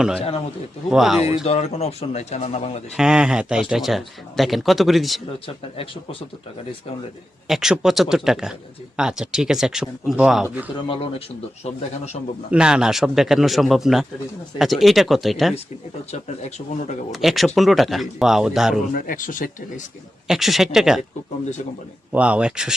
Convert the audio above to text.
নয়। চায়নার মতো দেখতে। হুট ধরার কোনো অপশন নাই, চায়না না বাংলাদেশ। হ্যাঁ হ্যাঁ, তাই তো। আচ্ছা দেখেন কত করে দিচ্ছে? এটা হচ্ছে আপনার 175 টাকা ডিসকাউন্ট রেটে। 175 টাকা। আচ্ছা ঠিক আছে, 100। ওয়াও, ভিতরের মালও অনেক সুন্দর, সব দেখানো সম্ভব না। না না, সব দেখানো সম্ভব না। আচ্ছা এটা কত? এটা স্ক্রিন, এটা হচ্ছে আপনার 115 টাকা পড়বে। 115 টাকা। ওয়াও, দারুণ। আপনার 160 টাকা স্ক্রিন। 160 টাকা। খুব কম দেশে কোম্পানি। ওয়াও, 100।